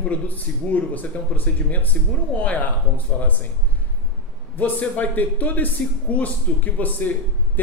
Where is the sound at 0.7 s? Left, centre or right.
Left.